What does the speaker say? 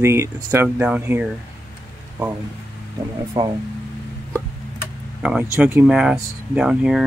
The stuff down here. Oh, got my phone. Got my Chucky mask down here.